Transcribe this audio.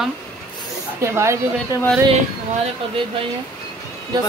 हम के भाई भी बैठे हमारे परवेज भाई हैं जो।